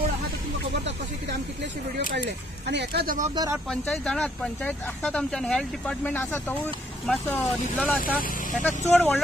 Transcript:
आहा तो तुमकां खबर आसा कशें कितें आमी कितलेशे व्हिडिओ काडले आनी हेका जबाबदार पंचायत जाणात, पंचायत आसात आमच्या आनी हेल्थ डिपार्टमेंट आसा तोवूय मातसो न्हिदलेलो आसा. हेका चड व्हडलो.